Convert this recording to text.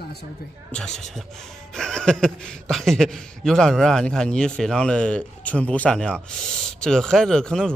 这，大爷有啥说啥？你看你非常的淳朴善良，这个孩子可能。